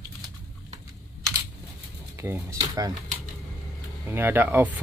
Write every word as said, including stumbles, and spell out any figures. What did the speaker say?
Oke, masukkan. Ini ada off.